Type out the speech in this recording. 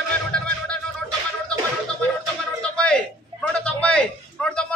180, 180, 190, 190, 190, 190, 190, 190, 190.